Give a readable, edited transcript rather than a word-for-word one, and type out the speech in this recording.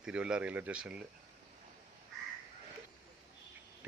Thiruvalla railway സ്റ്റേഷനിൽ.